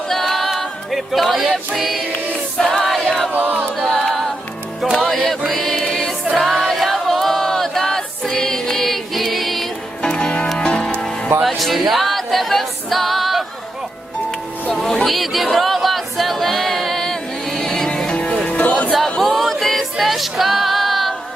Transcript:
То є бистрая вода, то є бистрая вода синіх гір. Бачу я тебе в снах, у дібровах зелених, по забутих стежках.